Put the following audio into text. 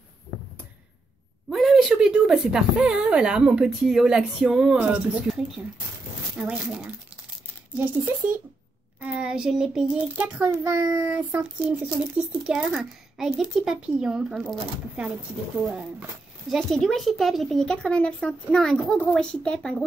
Voilà mes choubidous, bah c'est parfait, hein, voilà mon petit haul action. J'ai acheté d'autres trucs. Ah ouais, voilà. J'ai acheté ceci. Je l'ai payé 80 centimes. Ce sont des petits stickers avec des petits papillons. Enfin bon, voilà, pour faire les petits décos. J'ai acheté du washi tape, j'ai payé 89 centimes. Non, un gros gros washi tape, un gros.